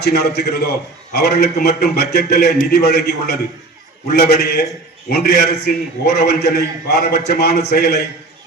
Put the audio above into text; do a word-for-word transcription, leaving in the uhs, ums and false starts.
நடத்துகிறதோ அவர்களுக்கு மட்டும் பட்ஜெட்டிலே நிதி வழங்கி உள்ளது. உள்ளபடியே ஒன்றிய அரசின் ஓரவஞ்சனை, பாரபட்சமான செயலை.